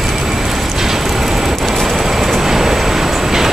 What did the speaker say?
(no speech)